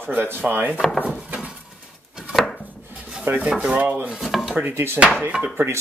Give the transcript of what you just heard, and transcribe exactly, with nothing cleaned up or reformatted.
That's fine. But I think they're all in pretty decent shape. They're pretty